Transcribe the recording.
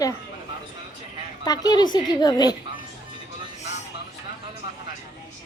তাকিয়ে রয়েছে কিভাবে?